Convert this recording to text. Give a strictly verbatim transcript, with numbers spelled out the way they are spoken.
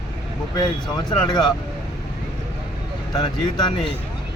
ముప్పై ఐదు సంవత్సరాలుగా తన జీవితాన్ని.